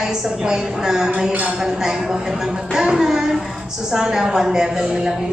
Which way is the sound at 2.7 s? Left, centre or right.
Centre.